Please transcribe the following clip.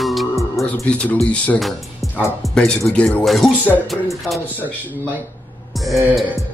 Rest in peace to the lead singer. I basically gave it away. Who said it? Put it in the comment section, mate. Yeah.